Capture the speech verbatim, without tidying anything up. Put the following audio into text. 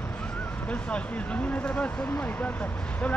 Când s-a stins lumina, trebuia să nu mai, gata.